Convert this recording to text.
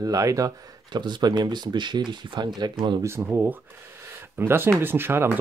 Leider, ich glaube, das ist bei mir ein bisschen beschädigt. Die fallen direkt immer so ein bisschen hoch. Das finde ich ein bisschen schade.